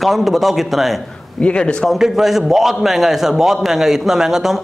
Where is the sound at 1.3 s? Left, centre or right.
Centre.